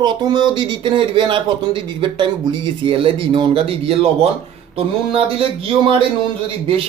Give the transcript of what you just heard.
প্রথমেও দিয়ে দিতে না দিবে না, প্রথম দিয়ে দিবে টাইম ভুলি গেছি, এলে দিই ননগা দিয়ে দিয়ে লবণ। তো নুন না দিলে গিয়েও মারে, নুন যদি বেশি।